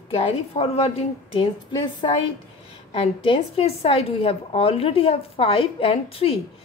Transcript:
Carry forward in tens place side, and tens place side we have already have 5 and 3.